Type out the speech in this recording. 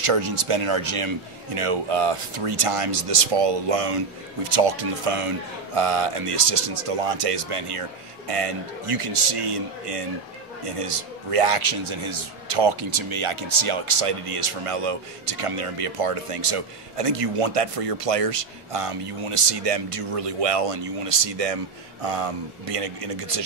Turgeon's been in our gym, 3 times this fall alone. We've talked on the phone, and the assistants, Delonte has been here. And you can see in his reactions and his talking to me, I can see how excited he is for Melo to come there and be a part of things. So I think you want that for your players. You want to see them do really well, and you want to see them be in a good situation.